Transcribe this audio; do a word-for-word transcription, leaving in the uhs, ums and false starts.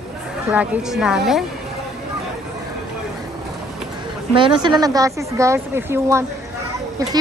Luggage namin. Meron sila nag-assist, guys, if you want. If you